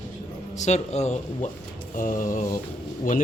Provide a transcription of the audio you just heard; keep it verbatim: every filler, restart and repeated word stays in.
Sir, one.